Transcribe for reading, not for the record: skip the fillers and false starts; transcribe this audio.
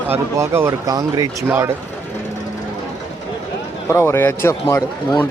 அது போக ஒரு காங்கிரீட் மாடு, அப்புறம் ஒரு HF மாடு. 3.